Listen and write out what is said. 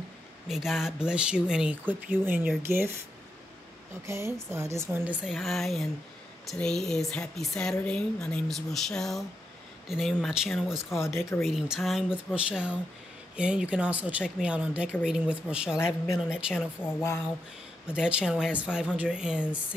May God bless you and equip you in your gift. Okay, so I just wanted to say hi, and today is Happy Saturday. My name is Rochelle. The name of my channel is called Decorating Time with Rochelle. And you can also check me out on Decorating with Rochelle. I haven't been on that channel for a while, but that channel has 506.